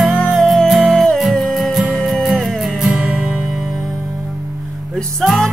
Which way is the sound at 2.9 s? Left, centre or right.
Right.